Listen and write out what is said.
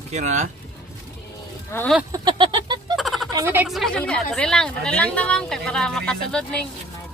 Kira? Ang expression niya, diri lang naman kay para makasulod ning.